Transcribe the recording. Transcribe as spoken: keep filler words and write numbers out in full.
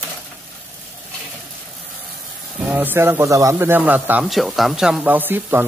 À, xe đang có giá bán bên em là tám triệu tám trăm, bao ship toàn.